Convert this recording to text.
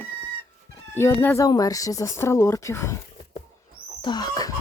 І одне завмерше з австралорпів. Так.